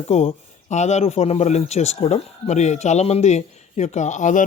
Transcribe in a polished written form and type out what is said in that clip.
Aadhaar phone number link చేసుకోవడం. మరి చాలామంది ఈ యొక్క ఆధార్.